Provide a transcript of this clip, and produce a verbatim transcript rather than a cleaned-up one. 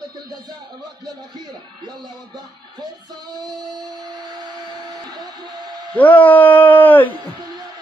الجزاء الركله الأخيرة، يلا وضح فرصة. ياي.